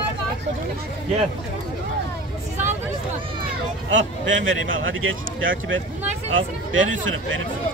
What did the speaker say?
Gel. Siz aldınız mı? Al ben vereyim al. Hadi geç. Takip et. Al. Benim sınıf, benim sınıf.